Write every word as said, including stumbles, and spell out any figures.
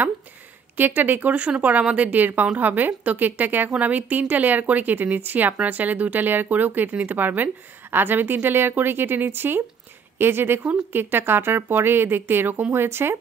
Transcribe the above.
কেকটা ডেকোরেশনের পর আমাদের দেড় পাউন্ড হবে। তো কেকটাকে এখন আমি তিনটা লেয়ার করে কেটে নিচ্ছি। আপনারা চাইলে দুইটা লেয়ার করেও কেটে নিতে পারবেন। আজ আমি তিনটা লেয়ার করে কেটে নিচ্ছি। এই যে দেখুন, কেকটা কাটার পরে দেখতে এরকম হয়েছে।